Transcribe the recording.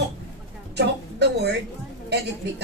Chalk the word and it becomes.